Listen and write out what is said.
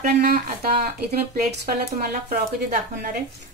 आपल्याला आता इथे मी प्लेट्सवाला तुम्हाला फ्रॉक इथे दाखवणार आहे.